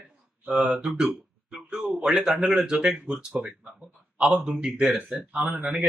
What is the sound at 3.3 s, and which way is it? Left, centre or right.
Speech, right.